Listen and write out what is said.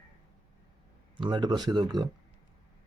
നന്നായിട്ട് പ്രസ് ചെയ്ത് നോക്കുക.